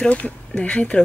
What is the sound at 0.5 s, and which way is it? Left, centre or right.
Speech, centre.